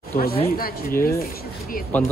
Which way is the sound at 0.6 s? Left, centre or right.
Left.